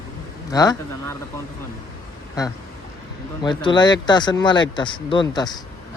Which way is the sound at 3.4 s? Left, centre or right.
Centre.